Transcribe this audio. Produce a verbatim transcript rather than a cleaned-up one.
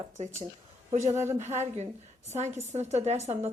Yaptığı için. Hocalarım her gün sanki sınıfta ders anlat.